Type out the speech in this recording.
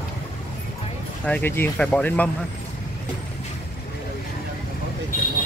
Đây, cái gì cũng phải bỏ lên mâm ha.